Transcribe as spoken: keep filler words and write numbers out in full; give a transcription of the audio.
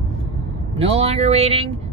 No longer waiting.